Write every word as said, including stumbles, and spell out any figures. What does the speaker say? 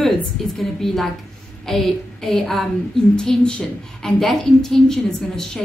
Words is gonna be like a, a um, intention, and that intention is gonna shape.